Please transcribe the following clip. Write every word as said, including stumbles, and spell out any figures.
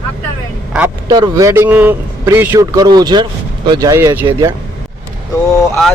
After wedding pre shoot કરવું છે, તો જઈએ છીએ ત્યાં. તો આ.